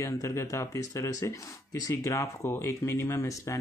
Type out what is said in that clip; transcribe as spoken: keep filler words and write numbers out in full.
अंतर्गत आप इस तरह से किसी ग्राफ को एक मिनिमम स्पैन।